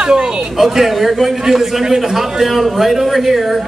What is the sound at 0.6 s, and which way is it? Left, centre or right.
A man's voice, centre.